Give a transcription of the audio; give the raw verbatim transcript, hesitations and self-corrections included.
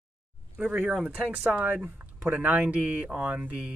Over here on the tank side, put a ninety on the